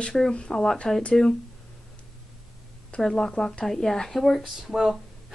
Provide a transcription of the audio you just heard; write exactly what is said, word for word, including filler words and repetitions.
Screw, I'll Loctite it too. Thread lock, Loctite. Yeah, it works well.